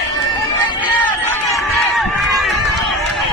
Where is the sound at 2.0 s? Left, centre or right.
Centre.